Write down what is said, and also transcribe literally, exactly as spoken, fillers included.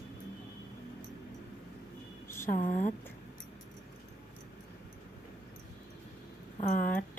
সাত, আট।